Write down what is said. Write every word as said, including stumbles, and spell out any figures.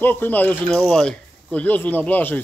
Koliko ima Jozune ovaj, kod Jozuna Blažević?